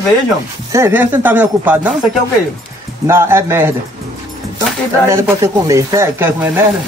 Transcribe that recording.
Cerveja, homem. Cerveja, você não tá vendo ocupado, não? Isso aqui é o quê? Não, é merda. Então é merda pra você comer. Quer comer merda?